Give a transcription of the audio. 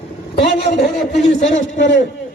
কলার ধরে police arrest করে।